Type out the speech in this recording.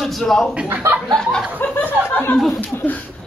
是纸老虎。